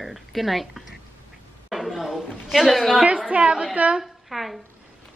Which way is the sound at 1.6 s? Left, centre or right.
Centre.